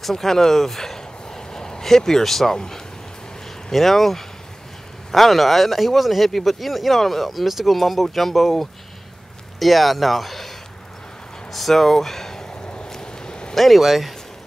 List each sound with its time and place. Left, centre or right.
0.1 s a sound: centre
1.9 s speech: centre
3.7 s speech: centre
11.5 s speech: centre
12.9 s a sound: left
13.6 s speech: centre